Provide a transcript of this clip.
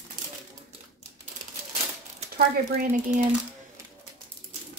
Target brand again.